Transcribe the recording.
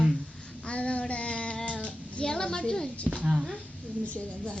அதோட இலை மட்டும் இருந்துச்சு. சரி, அதான்.